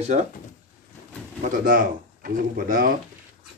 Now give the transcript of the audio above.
Pata dawa, unaweza kumpa dawa.